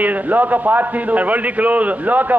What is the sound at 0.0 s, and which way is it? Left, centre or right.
A man's voice, right.